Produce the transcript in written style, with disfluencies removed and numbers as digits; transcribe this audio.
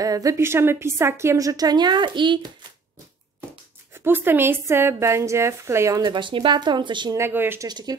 Wypiszemy pisakiem życzenia i w puste miejsce będzie wklejony właśnie baton, coś innego, jeszcze kilka.